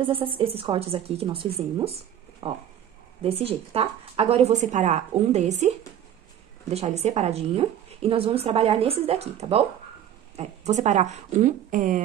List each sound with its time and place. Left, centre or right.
0.4 s a woman's voice: right
6.7 s a woman's voice: right